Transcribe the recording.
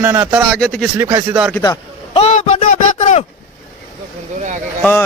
না, না, তার আগে থেকে স্লিপ খাইছে তো আর কিতা। ও, বন্ধু, ব্যাক করো।